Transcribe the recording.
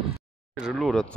一直录着。